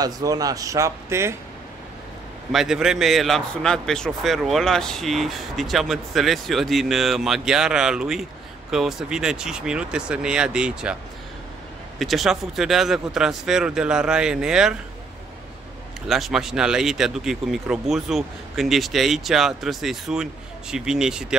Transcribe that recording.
Zona 7. Mai devreme l-am sunat pe șoferul ăla și din ce am înțeles eu din maghiara lui, că o să vină în 5 minute să ne ia de aici. Deci așa funcționează cu transferul de la Ryanair. Lași mașina la ei, te aduc ei cu microbuzul. Când ești aici, trebuie să-i suni și vine și te